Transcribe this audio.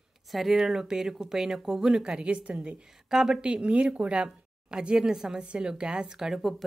శరీరంలో పేరుకుపోయిన కొవ్వును కరిగిస్తుంది. కాబట్టి మీరు కూడా అజీర్ణ సమస్యలు, గ్యాస్, కడుపు.